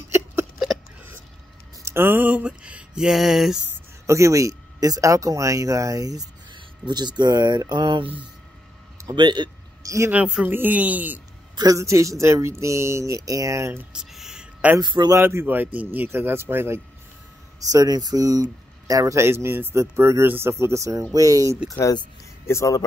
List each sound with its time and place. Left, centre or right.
1.8 s speech: right; by 3.5 s centre
4.0 s speech: right
6.5 s speech: right
9.1 s speech: right
9.8 s speech: right
10.1 s speech: centre
11.5 s speech: right
13.9 s a sound: centre
14.8 s speech: right
15.2 s speech: right
17.6 s speech: right
22.5 s speech: left